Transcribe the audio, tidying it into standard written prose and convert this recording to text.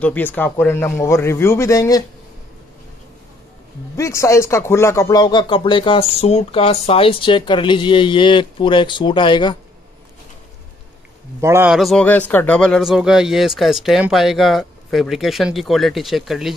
दो पीस का आपको random over review भी देंगे। बिग साइज का खुला कपड़ा होगा, कपड़े का सूट का साइज चेक कर लीजिए। ये पूरा एक सूट आएगा, बड़ा अर्ज होगा इसका, डबल अर्ज होगा। ये इसका स्टैम्प आएगा, फैब्रिकेशन की क्वालिटी चेक कर लीजिए।